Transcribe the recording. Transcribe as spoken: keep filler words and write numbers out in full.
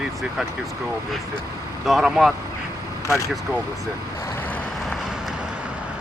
Поліції Харківської області, до громад Харківської області.